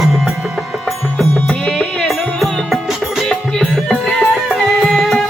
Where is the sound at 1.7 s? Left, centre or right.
Centre.